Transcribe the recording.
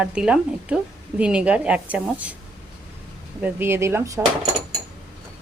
আর দিলাম একটু ভিনিগার 1 চামচ। এবার দিয়ে দিলাম সব।